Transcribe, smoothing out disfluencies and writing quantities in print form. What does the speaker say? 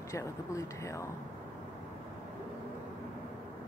Jet with a blue tail.